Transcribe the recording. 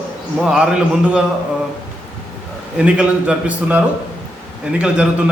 6 నెలల ముందుగా ఎన్నికలు జరిపిస్తున్నారు. ఎన్నికలు జరుగుతున్నాయి.